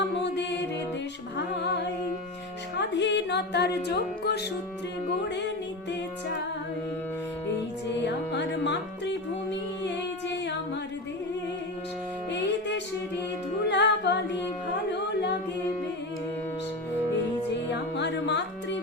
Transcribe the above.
মোদের দেশ ভাই, স্বাধীনতার যোগ্য সূত্রে গড়ে নিতে চাই। এই যে আমার মাতৃভূমি, এই যে আমার দেশ, এই দেশেরই ধুলাবালি ভালো লাগে বেশ। এই যে আমার মাতৃ।